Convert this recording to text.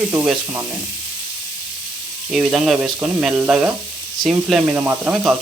2 వేసుకున్నాను నేను. ఈ విధంగా వేసుకొని మెల్లగా సిమ్ ఫ్లేమ్ మీద మాత్రమే కాల్చు.